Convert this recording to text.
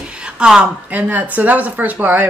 So that was the first bar I